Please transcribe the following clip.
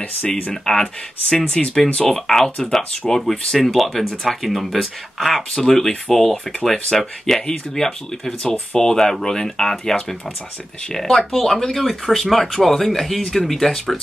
This season, and since he's been sort of out of that squad, we've seen Blackburn's attacking numbers absolutely fall off a cliff. So yeah, he's going to be absolutely pivotal for their running, and he has been fantastic this year. Blackpool, I'm going to go with Chris Maxwell. I think that he's going to be desperate.